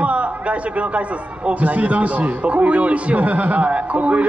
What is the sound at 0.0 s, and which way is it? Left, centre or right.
A man's voice, right.